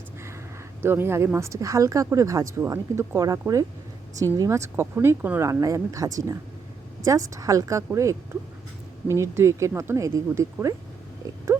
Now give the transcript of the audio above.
তো আমি আগে মাছটাকে হালকা করে ভাজবো। আমি কিন্তু কড়া করে চিংড়ি মাছ কখনোই কোনো রান্নায় আমি ভাজি না, জাস্ট হালকা করে একটু মিনিট দুয়েকের মতন এদিক ওদিক করে একটু।